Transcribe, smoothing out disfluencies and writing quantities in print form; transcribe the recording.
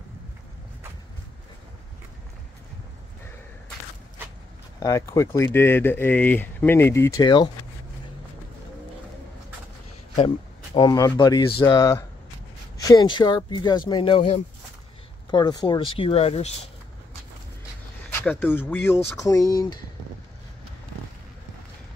I quickly did a mini detail on my buddy's Shan Sharp. You guys may know him, part of Florida Ski Riders. Got those wheels cleaned.